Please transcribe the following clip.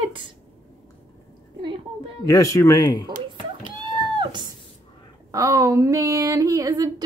Can I hold him? Yes, you may. Oh, he's so cute. Oh man, he is